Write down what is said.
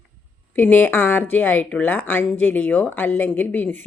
പിന്നെ RJ ആയിട്ടുള്ള അഞ്ജലിയോ അല്ലെങ്കിൽ ബിൻസി.